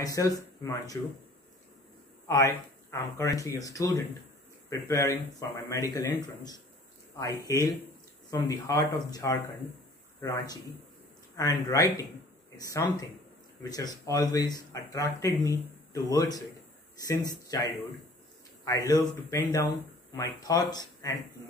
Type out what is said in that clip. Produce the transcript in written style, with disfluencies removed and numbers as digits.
Myself, Himanshu. I am currently a student preparing for my medical entrance. I hail from the heart of Jharkhand, Ranchi, and writing is something which has always attracted me towards it since childhood. I love to pen down my thoughts and emotions.